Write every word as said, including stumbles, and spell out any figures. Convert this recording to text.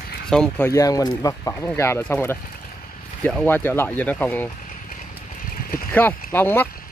Sau một thời gian mình vất vả con gà là xong rồi đây. Chở qua trở lại giờ nó còn thịt không, lông mất.